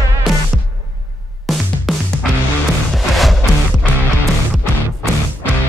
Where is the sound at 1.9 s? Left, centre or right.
Centre.